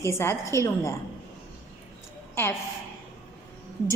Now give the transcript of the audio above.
के साथ खेलूंगा। F.